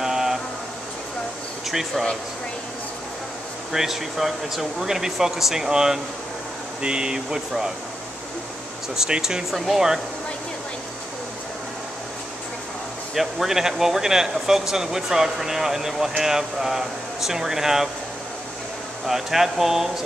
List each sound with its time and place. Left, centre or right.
0.0 s a sound: centre
1.7 s speech: centre
3.7 s speech: centre
8.9 s speech: centre
13.1 s speech: centre
19.0 s speech: centre